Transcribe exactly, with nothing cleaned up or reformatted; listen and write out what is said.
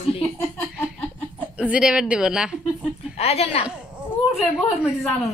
জিরে দিব না। আজ না। উঠে বউয়ের মধ্যে জানো।